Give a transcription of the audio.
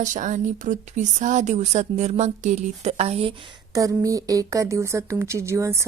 आणि पृथ्वी 6 दिवसात निर्माण केली आहे, तर मी एका दिवसात तुमचे जीवन.